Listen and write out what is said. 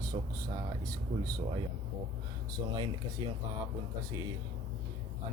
Sa school. So ayan po. So ngayon kasi yung kahapon kasi eh,